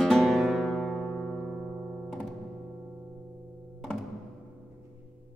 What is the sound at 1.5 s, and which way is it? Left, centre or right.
Music, centre.